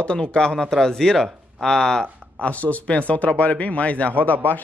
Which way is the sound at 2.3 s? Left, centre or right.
Left.